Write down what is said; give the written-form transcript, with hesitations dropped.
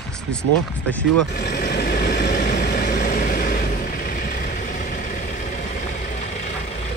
Снесло, стащило.